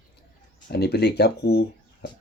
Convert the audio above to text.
อันนี้เป็นเลขจับคู่ครับ